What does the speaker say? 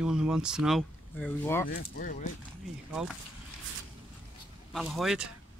Anyone who wants to know where we were, Yeah, where are we? There you go. Malahide.